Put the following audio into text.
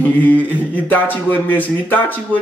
You thought you wouldn't miss me. You thought you wouldn't.